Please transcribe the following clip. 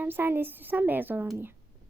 Sen de istiyorsan beyaz olanı ye.